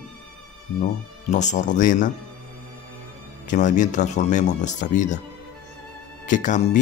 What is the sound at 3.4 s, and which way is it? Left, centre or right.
Speech, left.